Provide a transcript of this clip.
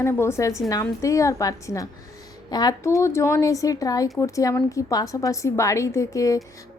বসে আছি, নামতেই আর পারছি না। এতজন এসে ট্রাই করছে, এমনকি পাশাপাশি বাড়ি থেকে।